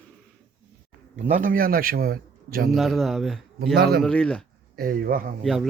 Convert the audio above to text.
Bunlar da mı yarın akşama canlı? Bunlar da abi. Bunlar da mı? Yavrularıyla. Eyvah ama. Yavru.